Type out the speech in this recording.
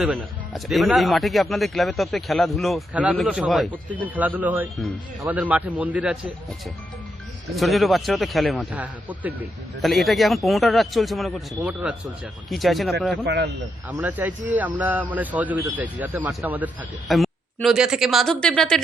দেবে না। দেবে না। আচ্ছা, এই মাঠে কি আপনাদের ক্লাবের তরফ থেকে খেলাধুলো বিভিন্ন কিছু খেলাধুলো সব হয়, প্রত্যেকদিন খেলাধুলো হয়। আমাদের মাঠে মন্দির আছে। আচ্ছা, ছোট ছোট বাচ্চারা তো খেলে মাঠে। হ্যাঁ, প্রত্যেকদিন। তাহলে এটা কি এখন প্রমোটার রাজ চলছে মনে করছেন? প্রমোটার রাজ চলছে এখন। কি চাইছেন আপনারা এখন? আমরা চাইছি, আমরা মানে সহযোগিতা চাইছি যাতে মাঠটা আমাদের থাকে। নদিয়া থেকে মাধব দেবনাথের।